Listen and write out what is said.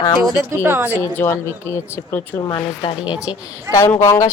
আম বিক্রি হচ্ছে, জল বিক্রি হচ্ছে, প্রচুর মানুষ দাঁড়িয়ে আছে, কারণ গঙ্গা।